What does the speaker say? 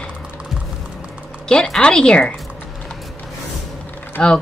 Get out of here! Oh.